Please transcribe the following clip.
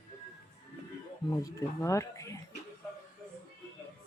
Мультиварки.